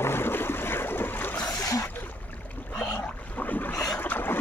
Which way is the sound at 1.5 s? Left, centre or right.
Left.